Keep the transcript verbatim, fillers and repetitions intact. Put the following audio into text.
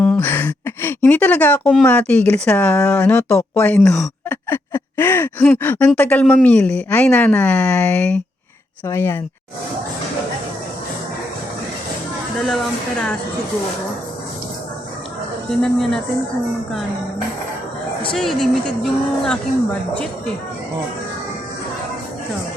Hindi talaga ako matigil sa ano, tokwa, eh, no? Ang tagal mamili. Ay, nanay. So, ayan. Dalawang peraso siguro. Tingnan nga natin kung magkano yun. Kasi limited yung aking budget eh. Oh. So,